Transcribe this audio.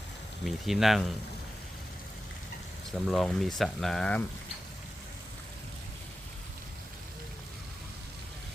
มีที่นั่ง สำรองมีสระน้ำ